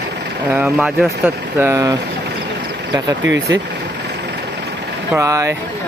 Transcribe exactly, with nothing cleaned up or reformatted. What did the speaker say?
মাঝ রাস্তাত ডাকাতি হয়েছে প্রায়।